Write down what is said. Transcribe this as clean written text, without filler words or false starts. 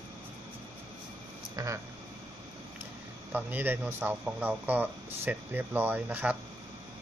ตอนนี้ไดโนเสาร์ของเราก็เสร็จเรียบร้อยนะครับ